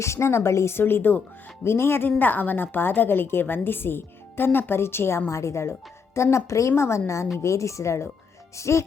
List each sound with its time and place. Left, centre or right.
0.0 s a woman's voice: left